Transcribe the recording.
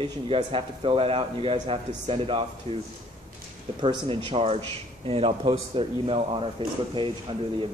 You guys have to fill that out, and you guys have to send it off to the person in charge, and I'll post their email on our Facebook page under the